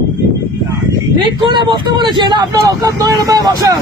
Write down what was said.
ঠিক করে বসতে বলেছি, এটা আপনার অকাত নয় এরকম বসা।